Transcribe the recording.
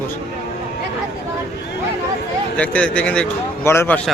দেখতে দেখতে কিন্তু একটু বর্ডার পাশে।